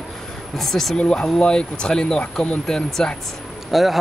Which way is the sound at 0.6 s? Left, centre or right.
Centre.